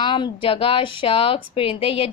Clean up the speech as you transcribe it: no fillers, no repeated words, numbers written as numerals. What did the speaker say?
जगह, शख्स, परिंदे या।